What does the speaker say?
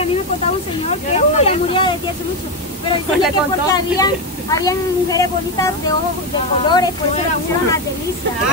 A mí me contaba un señor que ya murió desde hace mucho. Pero dice que porque habían mujeres bonitas de ojos de colores, por eso le pusieron las Delicias.